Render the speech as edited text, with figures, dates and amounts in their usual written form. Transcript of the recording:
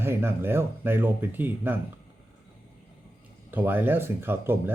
ให้นั่งแล้ว ในโรงเป็นที่นั่ง ถวายแล้วซึ่งข้าวต้มและ